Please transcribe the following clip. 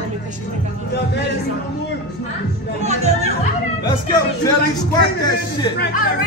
Let's go, Jelly. Squat that shit.